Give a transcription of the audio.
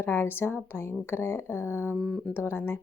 ഒരാഴ്ച ഭയങ്കര എന്താ പറയുന്നത്.